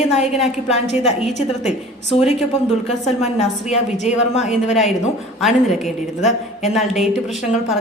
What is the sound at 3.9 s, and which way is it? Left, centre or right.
Speech, left.